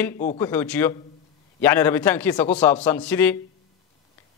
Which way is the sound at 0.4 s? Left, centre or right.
Centre.